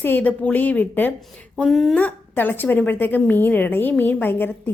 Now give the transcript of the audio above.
ചെയ്ത് പുളി വിട്ട് ഒന്ന് തിളച്ച് വരുമ്പോഴത്തേക്ക് മീൻ ഇടണം. ഈ മീൻ ഭയങ്കര